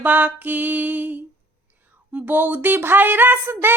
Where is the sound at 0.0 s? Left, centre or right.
Right.